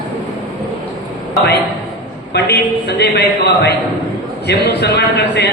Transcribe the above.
ભાઈ પંડિત સંજયભાઈ કવાભાઈ, જેમનું સન્માન કરશે.